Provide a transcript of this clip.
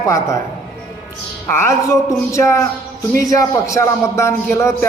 पाहताय? आज जो तुम्ही ज्या पक्षाला मतदान केलं त्या.